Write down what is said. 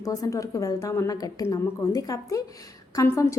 వరకు వెళ్తామన్న గట్టి నమ్మకం ఉంది. కాకపోతే కన్ఫర్మ్.